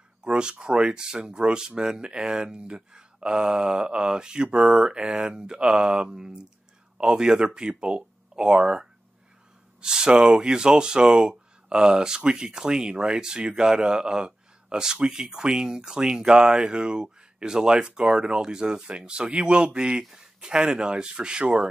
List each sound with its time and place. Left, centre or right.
0.2 s speech: centre